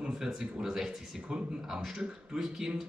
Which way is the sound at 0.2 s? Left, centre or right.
Centre.